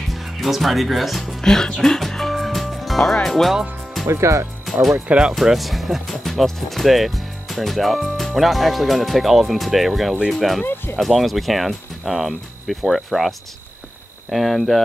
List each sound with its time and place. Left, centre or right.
0.1 s speech: centre
1.4 s speech: centre
4.1 s speech: right
5.0 s speech: right
5.3 s speech: centre
10.6 s speech: left
11.0 s speech: centre
14.3 s speech: centre